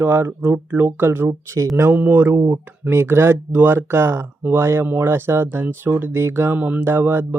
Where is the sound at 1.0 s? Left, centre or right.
Right.